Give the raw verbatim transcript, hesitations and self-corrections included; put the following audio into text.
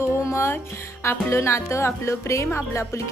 So much. आपलं नातं, आपलं प्रेम, आपलं आपुलकी.